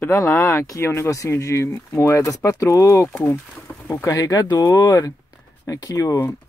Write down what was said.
Pedalar. Aqui é um negocinho de moedas para troco, o carregador, aqui o